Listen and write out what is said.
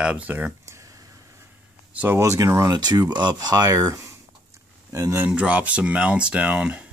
Tabs there. So I was going to run a tube up higher and then drop some mounts down.